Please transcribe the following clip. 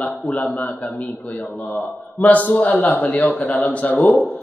Ulama kami ko, ya Allah. Masuaklah baliau ka dalam sarugo.